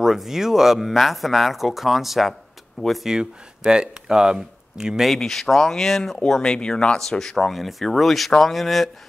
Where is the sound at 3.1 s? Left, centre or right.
Centre.